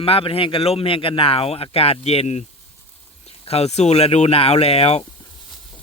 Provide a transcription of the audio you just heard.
มาเป็นแฮงกะลมแฮงกะหนาว อากาศเย็น เข้าสู่ฤดูหนาวแล้ว